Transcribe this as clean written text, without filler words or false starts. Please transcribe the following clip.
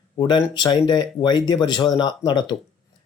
ഉടൻ ഷൈന്റെ വൈദ്യപരിശോധന നടത്തും.